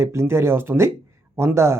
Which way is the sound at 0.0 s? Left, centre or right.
Right.